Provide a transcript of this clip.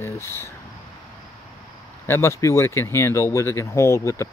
That must be what it can handle, what it can hold with the